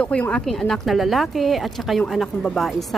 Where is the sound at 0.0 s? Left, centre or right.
Centre.